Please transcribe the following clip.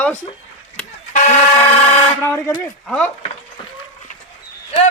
આવશે. આપણા વાળી કરવી. હા. એ.